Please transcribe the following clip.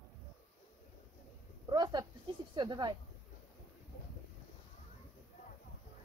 Просто отпустись и все, давай.